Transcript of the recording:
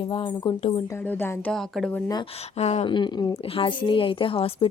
అనుకుంటూ ఉంటాడు. దాంతో అక్కడ ఉన్న హాసిని అయితే హాస్పిటల్.